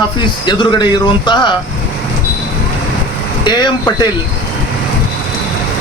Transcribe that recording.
Office ಎದುರುಗಡೆ ಇರುವಂತಹ AM Patel.